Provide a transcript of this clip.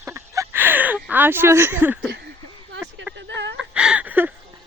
আসল।